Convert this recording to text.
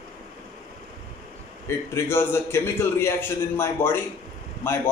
It triggers a chemical reaction in my body. My